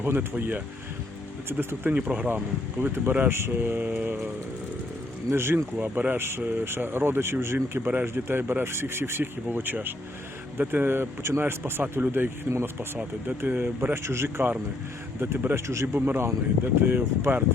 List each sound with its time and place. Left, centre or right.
0.0 s speech: right
5.3 s speech: right
5.7 s speech: right
12.5 s speech: right
13.2 s speech: right
16.0 s speech: right